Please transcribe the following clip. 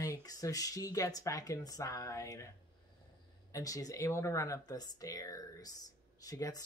So she gets back inside and she's able to run up the stairs. She gets